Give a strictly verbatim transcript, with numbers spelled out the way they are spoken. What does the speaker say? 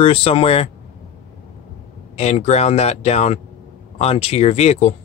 Somewhere and ground that down onto your vehicle.